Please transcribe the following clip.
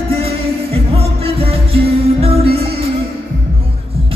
And hoping that you notice.